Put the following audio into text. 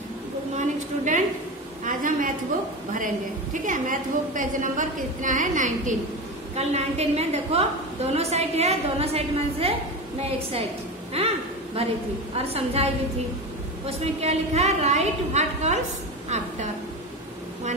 Good morning student, आज हम math book भरेंगे, ठीक है। Math book page number कितना है? 19। कल 19 में देखो दोनों साइड है, दोनों साइड में से मैं एक साइड हाँ भरी थी और समझाई भी थी। उसमें क्या लिखा है? Write what comes after.